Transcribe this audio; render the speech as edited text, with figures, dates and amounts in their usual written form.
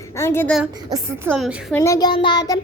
Önceden ısıtılmış fırına gönderdim.